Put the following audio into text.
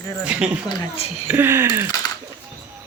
कोणाची.